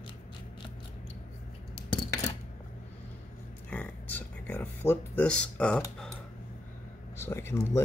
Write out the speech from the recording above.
Alright, so I gotta flip this up so I can